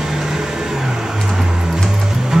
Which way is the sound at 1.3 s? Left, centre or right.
Centre.